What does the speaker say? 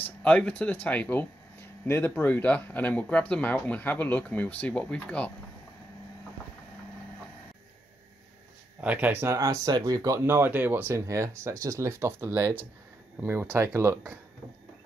Over to the table near the brooder, and then we'll grab them out and we'll have a look and we will see what we've got. Okay, so as said, we've got no idea what's in here, so let's just lift off the lid and we will take a look.